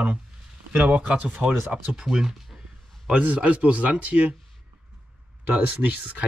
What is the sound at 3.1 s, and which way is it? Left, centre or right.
Speech, right.